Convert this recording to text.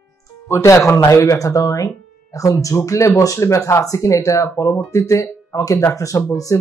ওইটা এখন নাই, ওই ব্যথাটাও নাই। এখন ঝুঁকলে বসলে ব্যথা আছে কিনা এটা পরবর্তীতে আমাকে ডাক্তার সাহেব বলছে।